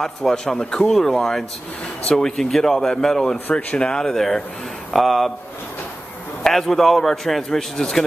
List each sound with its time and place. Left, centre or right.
0.0 s a man's voice: centre
6.4 s a man's voice: centre